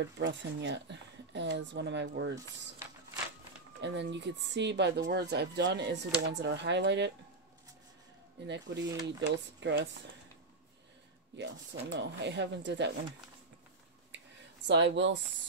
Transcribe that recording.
Breath in yet as one of my words. And then you could see by the words I've done is the ones that are highlighted. Inequity, doth, dreth. Yeah, so no, I haven't did that one. So I will.